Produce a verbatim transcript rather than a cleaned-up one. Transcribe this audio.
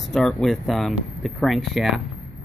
Start with um, the crankshaft.